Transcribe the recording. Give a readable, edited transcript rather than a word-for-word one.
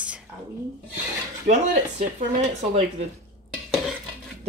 Owie. Do you want to let it sit for a minute so like the